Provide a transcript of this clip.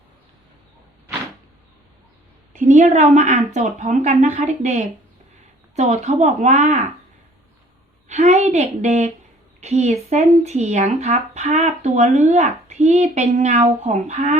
ทีนี้เรามาอ่านโจทย์พร้อมกันนะคะเด็กๆ โจทย์เขาบอกว่า ให้เด็กๆขีดเส้นเฉียงทับภาพตัวเลือกที่เป็นเงาของภา